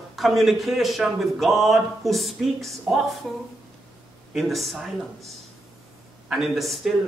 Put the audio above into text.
communication with God, who speaks often in the silence and in the stillness.